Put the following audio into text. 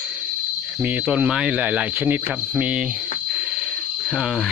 มีต้นไม้หลาย ๆ ชนิดครับ มี